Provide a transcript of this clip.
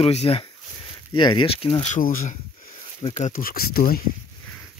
Друзья, я орешки нашел уже. Рокотушка, стой.